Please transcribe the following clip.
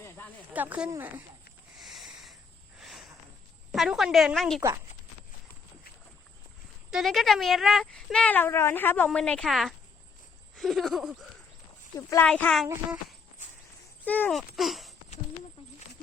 กลับขึ้นมา พาทุกคนเดินบ้างดีกว่า ตัวนี้ก็จะมีร่าแม่เรารอนะคะ บอกมือหน่อยค่ะ อยู่ปลายทางนะคะ ซึ่ง